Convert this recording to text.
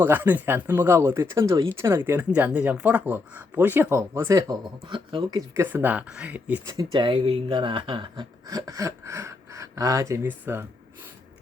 넘어가는지 안 넘어가고 어떻게 1,000조 2천억이 되는지 안 되는지 한번 보라고. 보시오, 보세요. 웃겨 죽겠어 나. 이 진짜 아이고 인간아. 아, 재밌어.